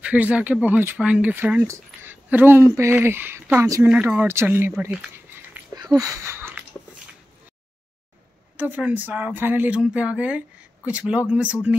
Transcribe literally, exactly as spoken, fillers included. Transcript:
फिर जाके पहुंच पाएंगे फ्रेंड्स रूम पे। पाँच मिनट और चलनी पड़ेगी। उफ। तो friends finally room पे आ गए। कुछ ब्लॉग में शूट नहीं।